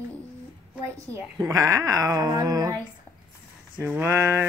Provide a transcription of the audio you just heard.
Right here. Wow. And what?